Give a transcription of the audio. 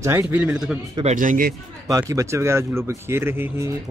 Giant wheel मिले तो फिर उस पर बैठ जाएंगे। बाकी बच्चे वगैरह झूलों पर खेल रहे हैं।